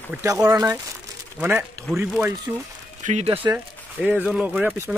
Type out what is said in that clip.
হত্যা কৰা নাই, মানে ধৰিব আহিছোঁ। ফ্ৰীত আছে। এই এজন লগৰীয়া পিছফালে।